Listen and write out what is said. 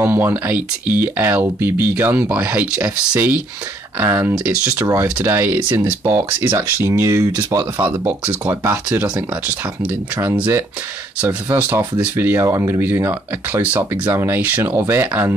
118EL BB gun by HFC, and it's just arrived today. It's in this box. It's actually new, despite the fact the box is quite battered. I think that just happened in transit. So for the first half of this video, I'm going to be doing a close-up examination of it and